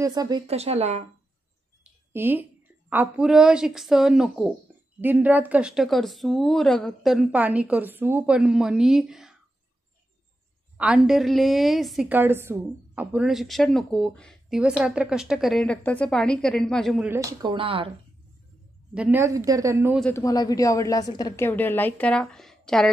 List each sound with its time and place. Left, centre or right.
0.0 s speech: centre
2.1 s a woman's voice: centre
10.8 s a woman's voice: centre
18.9 s speech: centre
20.0 s a woman's voice: centre